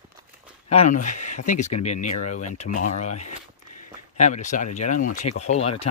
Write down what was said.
I don't know. I think it's going to be a Nero in tomorrow. I haven't decided yet. I don't want to take a whole lot of time.